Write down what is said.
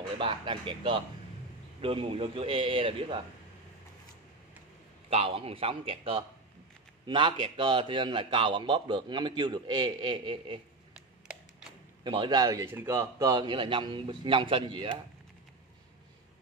103 đang kẹt cơ, đưa nguồn vô kêu E E là biết rồi. Cò vẫn còn sống, kẹt cơ, nó kẹt cơ cho nên là cò vẫn bóp được, nó mới kêu được E E E E. Cái mở ra là vệ sinh cơ, cơ nghĩa là nhông sinh gì á.